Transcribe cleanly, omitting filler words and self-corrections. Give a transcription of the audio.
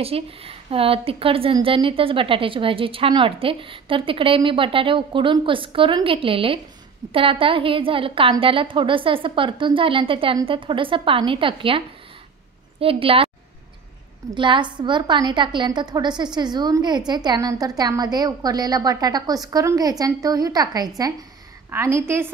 अशी तिखट झणझणीतच बटाट्याची भाजी छान वाटते. तर तिकडे मी बटाटे उकडून कुस्करून घेतलेले. तर आता हे झालं, कांद्याला थोडंसं असं परतून झाल्यानंतर त्यानंतर थोडंसं पाणी टाकूया. एक ग्लासभर पाणी टाकल्यानंतर थोडंसं शिजवून घ्यायचं आहे. त्यानंतर त्यामध्ये उकडलेला बटाटा कुस्करून घ्यायचा आणि तोही टाकायचा आहे आणि ते.